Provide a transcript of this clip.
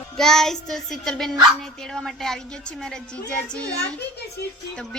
Guys, તો શીતલબેન મને તેડવા માટે આવી ગયા છે મારા જીજાજી. તો.